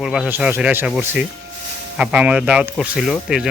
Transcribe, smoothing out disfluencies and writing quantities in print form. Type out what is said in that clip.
বাসা সরাসরি আসা পড়ছি। আপা আমাদের দাওয়াত করছিল, তো এই জন্য।